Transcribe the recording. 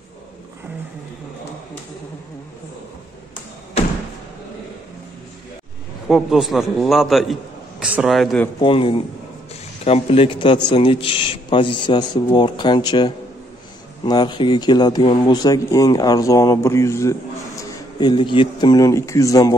Xo'p do'stlar, Lada X-Ride полный komplektatsiya nechi pozitsiyasi bor, qancha narxiga keladigan bo'lsak, eng arzoni 157 million 200 dan.